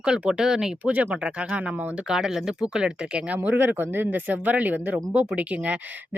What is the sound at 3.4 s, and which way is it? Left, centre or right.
Speech, right.